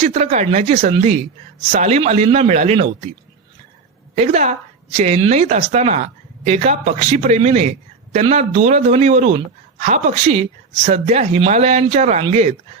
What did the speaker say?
चित्र काढण्याची संधी सालीम अलींना मिळाली नव्हती. एकदा चेन्नईत असताना एका पक्षीप्रेमीने त्यांना दूरध्वनीवरून हा पक्षी सध्या हिमालयांच्या रांगेत.